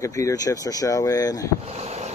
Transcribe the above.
Computer chips are showing.